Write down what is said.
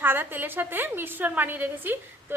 সাদা তেলের সাথে মিশ্রণ বানিয়ে রেখেছি। তো